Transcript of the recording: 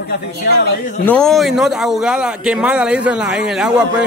No, y no ahogada, quemada la hizo en el agua, pues.